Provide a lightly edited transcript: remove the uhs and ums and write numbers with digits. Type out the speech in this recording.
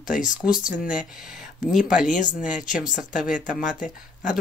Искусственные, не полезные, чем сортовые томаты. А